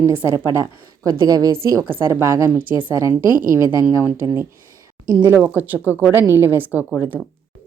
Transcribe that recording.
సరిపడా కొద్దిగా వేసి ఒకసారి బాగా మిక్స్ చేశారంటే ఈ విధంగా ఉంటుంది. ఇందులో ఒక చుక్క కూడా నీళ్ళు వేసుకోకూడదు.